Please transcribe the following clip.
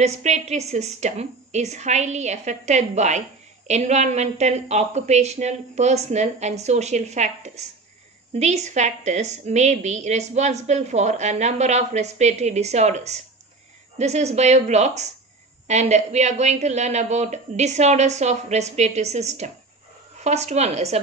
Respiratory system is highly affected by environmental, occupational, personal and social factors. These factors may be responsible for a number of respiratory disorders. This is BioBlocks and we are going to learn about disorders of respiratory system. First one is